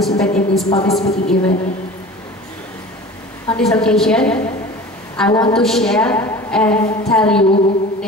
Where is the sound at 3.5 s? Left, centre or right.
Centre.